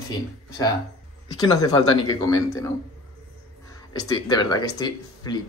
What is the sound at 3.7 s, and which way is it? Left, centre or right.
Speech, centre.